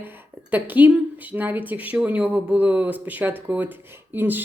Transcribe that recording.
Таким, навіть якщо у нього було спочатку от інше.